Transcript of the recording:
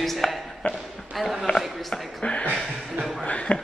Use it. I'm a big recycler in the work.